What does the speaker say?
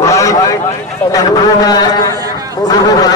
White and blue में।